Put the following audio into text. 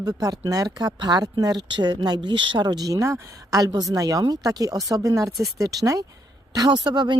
Partnerka, partner czy najbliższa rodzina albo znajomi takiej osoby narcystycznej? Ta osoba będzie